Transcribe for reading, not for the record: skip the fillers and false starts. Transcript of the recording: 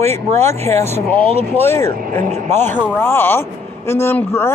Broadcast of all the players. And Bahara and them.